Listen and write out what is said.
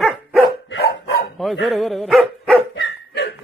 어이, 그래, 그래, 그래.